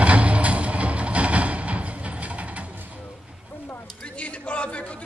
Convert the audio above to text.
Vidíte, Olaf jako.